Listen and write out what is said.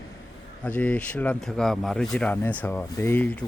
아직 실란트가 마르질 않아서 내일.